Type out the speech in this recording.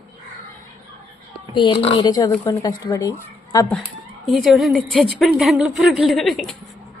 పేర్లు మీరే చదువుకొని కష్టపడి. అబ్బా, ఇవి చూడండి, చచ్చిపోయిన దంగల పురుగులు.